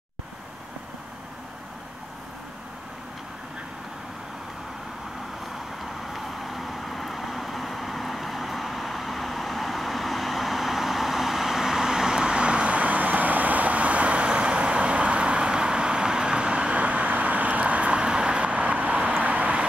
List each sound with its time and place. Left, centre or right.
6.0 s vehicle: centre; by 19.6 s right